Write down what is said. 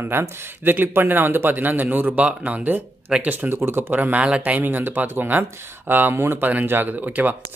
பண்ணுறேன். இதை கிளிக் பண்ணிட்டு நான் வந்து பார்த்தீங்கன்னா இந்த 100 ரூபா நான் வந்து ரெக்வஸ்ட் வந்து கொடுக்க போகிறேன். மேலே டைமிங் வந்து பார்த்துக்கோங்க, 3:15 ஆகுது. ஓகேவா?